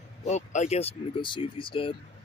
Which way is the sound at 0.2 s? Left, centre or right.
Left.